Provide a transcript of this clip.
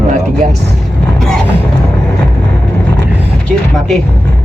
Matigas. Chit, mati.